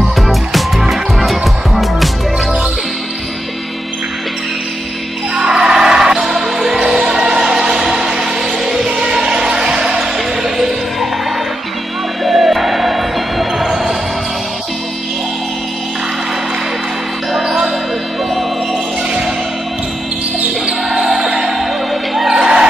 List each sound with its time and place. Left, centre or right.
0.0 s music: centre
5.4 s music: centre
12.2 s music: centre
17.3 s music: centre
21.0 s music: centre
22.3 s basketball bounce: centre